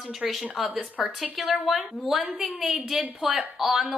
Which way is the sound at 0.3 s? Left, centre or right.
Centre.